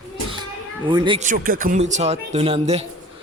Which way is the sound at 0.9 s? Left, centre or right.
Centre.